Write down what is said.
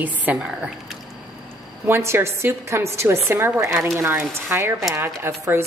Simmer. Once your soup comes to a simmer, we're adding in our entire bag of frozen